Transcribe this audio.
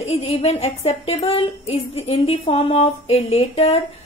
Is even acceptable is in the form of a letter.